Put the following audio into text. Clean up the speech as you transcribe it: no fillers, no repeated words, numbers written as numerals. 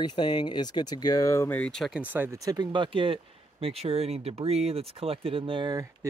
Everything is good to go. Maybe check inside the tipping bucket, make sure any debris that's collected in there